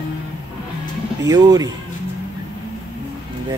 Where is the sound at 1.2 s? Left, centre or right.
Centre.